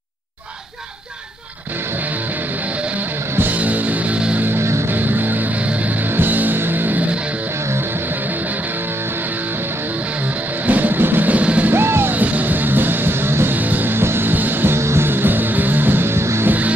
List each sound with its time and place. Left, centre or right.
3.3 s music: right
4.6 s music: right
4.9 s music: right
10.7 s music: right
11.7 s music: right